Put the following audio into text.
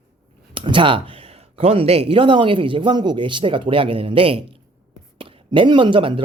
자, 그런데 이런 상황에서 이제 후한국의 시대가 도래하게 되는데 맨 먼저 만들어.